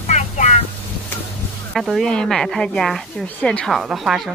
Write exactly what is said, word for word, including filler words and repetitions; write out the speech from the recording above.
大家都愿意买他家就是现炒的花生。